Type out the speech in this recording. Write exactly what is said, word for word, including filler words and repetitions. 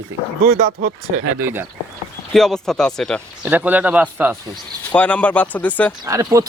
দুই দাঁত হচ্ছে। হ্যাঁ, দুই দাঁত। কি অবস্থাতে আছে এটা? এটা কোলে একটা বাচ্চা আছে। কয় নাম্বার বাচ্চা দিছে? আরে।